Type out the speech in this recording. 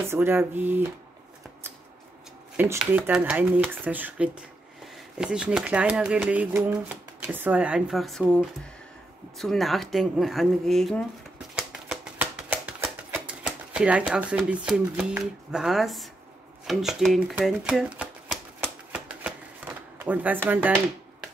Oder wie entsteht dann ein nächster Schritt? Es ist eine kleinere Legung. Es soll einfach so zum Nachdenken anregen. Vielleicht auch so ein bisschen, wie was entstehen könnte. Und was man dann